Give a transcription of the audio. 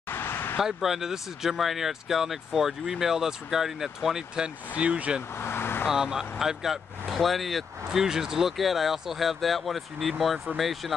Hi Brenda, this is Jim Ryan here at Skalnek Ford. You emailed us regarding that 2010 Fusion. I've got plenty of Fusions to look at. I also have that one if you need more information.